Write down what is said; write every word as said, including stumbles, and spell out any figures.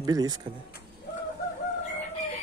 Belisca, né?